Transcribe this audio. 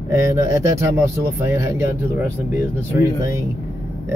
And at that time, I was still a fan. Hadn't gotten into the wrestling business or anything.